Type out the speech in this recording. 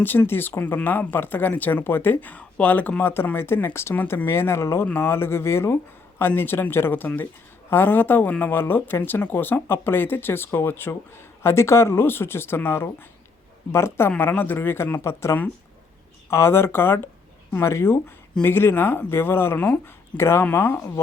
Pension తీసుకుంటున్న భర్త కానీ చనిపోతే వాళ్ళకి మాత్రమైతే నెక్స్ట్ మంత్ మే నెలలో 4000 అందించడం జరుగుతుంది. అర్హత ఉన్న వాళ్ళు పెన్షన్ కోసం అప్లై అయితే చేసుకోవచ్చు. అధికారులు సూచిస్తున్నారు. భర్త మరణ ధృవీకరణ పత్రం, ఆధార్ కార్డ్ మరియు మిగిలిన వివరాలను గ్రామ.